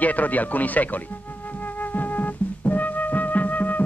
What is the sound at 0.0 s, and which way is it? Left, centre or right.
Speech, left.